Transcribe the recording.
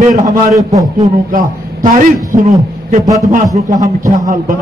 फिर हमारे पख्तूनों का तारीख सुनो कि बदमाशों का हम क्या हाल बना।